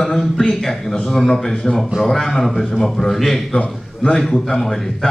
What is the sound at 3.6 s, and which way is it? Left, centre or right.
Speech, centre.